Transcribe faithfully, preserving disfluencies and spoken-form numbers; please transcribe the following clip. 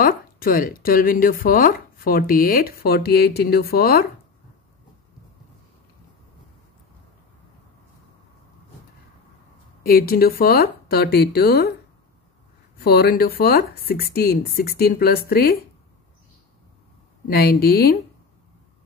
Twelve. Twelve into four, forty-eight. Forty-eight into four, eight into four, thirty-two. four into four, sixteen. sixteen plus three, nineteen.